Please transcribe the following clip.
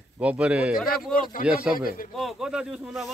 गोबर है, ये सब है।